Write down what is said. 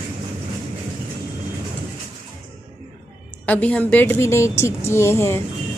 अभी हम बेड भी नहीं ठीक किए हैं।